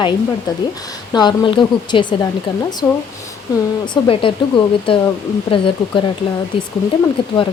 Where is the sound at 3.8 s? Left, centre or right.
Centre.